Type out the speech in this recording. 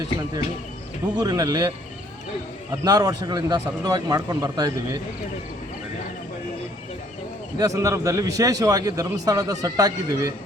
ಅಂತೇಳಿ ತೂಗೂರಿನಲ್ಲಿ 16 ವರ್ಷಗಳಿಂದ ಸತತವಾಗಿ ಮಾಡ್ಕೊಂಡು ಬರ್ತಾ ಇದ್ದೀವಿ. ಇದೇ ಸಂದರ್ಭದಲ್ಲಿ ವಿಶೇಷವಾಗಿ ಧರ್ಮಸ್ಥಳದ ಸೆಟ್ ಹಾಕಿದ್ದೀವಿ.